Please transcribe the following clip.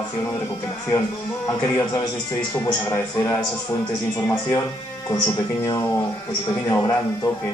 O de recopilación. Han querido a través de este disco pues agradecer a esas fuentes de información con su pequeño gran toque.